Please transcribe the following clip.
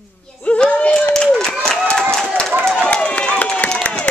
Yes. Woohoo!